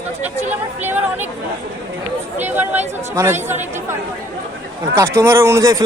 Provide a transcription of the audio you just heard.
Actually আমার flavour অনেক, flavour wise হচ্ছে প্রাইস অনেক ডিফার করে। কাস্টমারের অনুযায়ী।